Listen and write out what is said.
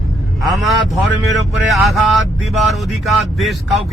আমার ধর্মের উপরে আঘাত দিবার অধিকার দেশ কাউকে।